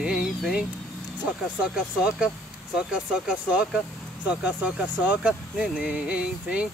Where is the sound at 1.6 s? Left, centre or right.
Centre.